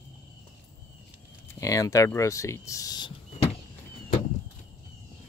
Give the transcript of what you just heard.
And third row seats.